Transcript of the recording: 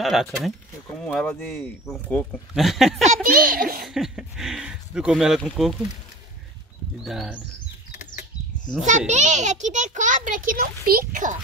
Jararaca, né? Eu como ela com coco. Sabia? Tu come ela com coco? Cuidado. Não sei. Sabia que tem cobra que não pica.